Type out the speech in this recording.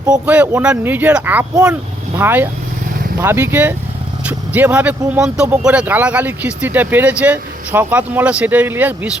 পোকে ওনার নিজের আপন ভাই ভাবিকে যেভাবে কুমন্তব্য করে গালাগালি খিস্তিটা পেরেছে, শওকত মোল্লা সেটা নিয়ে বিষ।